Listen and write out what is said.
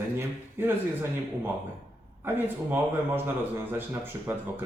I rozwiązaniem umowy. A więc umowę można rozwiązać na przykład w okresie.